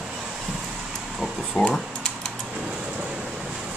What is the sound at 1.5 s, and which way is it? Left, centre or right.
Speech, left.